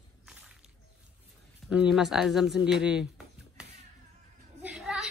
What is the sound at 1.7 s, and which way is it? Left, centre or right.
Speech, centre.